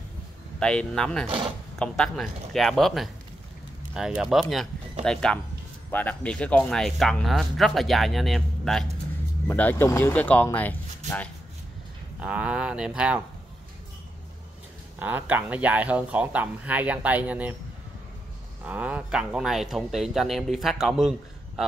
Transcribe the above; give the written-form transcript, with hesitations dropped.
Tay nắm nè, công tắc nè, ga bóp nè. Đây, ga bóp nha, tay cầm. Và đặc biệt cái con này cần nó rất là dài nha anh em. Đây, mình để chung với cái con này. Đây. Đó, anh em thấy không? Đó, cần nó dài hơn khoảng tầm 2 gang tay nha anh em. Đó, cần con này thuận tiện cho anh em đi phát cỏ mương.